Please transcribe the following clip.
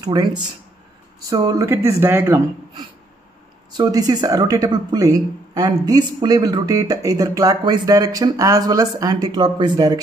Students, so look at this diagram. So this is a rotatable pulley, and this pulley will rotate either clockwise direction as well as anti-clockwise direction.